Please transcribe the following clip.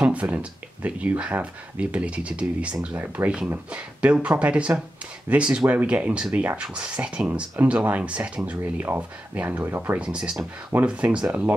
Confident that you have the ability to do these things without breaking them. Build prop editor. This is where we get into the actual settings, underlying settings really, of the Android operating system. One of the things that a lot